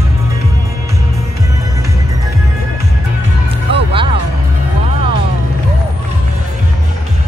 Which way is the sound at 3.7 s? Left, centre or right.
Centre.